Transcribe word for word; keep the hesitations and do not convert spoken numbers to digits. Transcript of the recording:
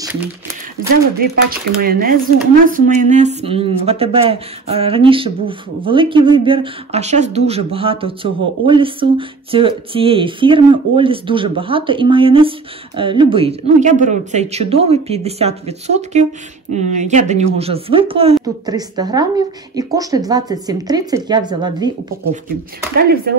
Взяла дві пачки майонезу. У нас у майонез в А Т Б раніше був великий вибір, а зараз дуже багато цього Олісу, цієї фірми Оліс дуже багато, і майонез любий. Ну, я беру цей чудовий, п'ятдесят відсотків, я до нього вже звикла. Тут триста грамів і коштує двадцять сім тридцять, я взяла дві упаковки. Далі взяла